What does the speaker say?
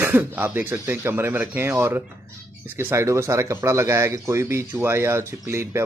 आप देख सकते हैं कमरे में रखे हैं और इसके साइडों पर सारा कपड़ा लगाया है कि कोई भी चूहा या छिपकली इन पे।